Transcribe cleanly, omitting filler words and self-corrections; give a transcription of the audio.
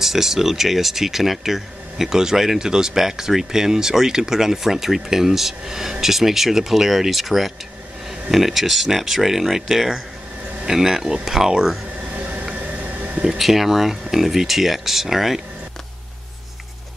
It's this little JST connector. It goes right into those back three pins, or you can put it on the front three pins. Just make sure the polarity is correct, and it just snaps right in right there, and that will power your camera and the VTX. All right.